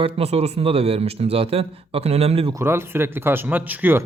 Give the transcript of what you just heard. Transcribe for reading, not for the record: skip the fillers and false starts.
Logaritma sorusunda da vermiştim zaten. Bakın önemli bir kural sürekli karşıma çıkıyor.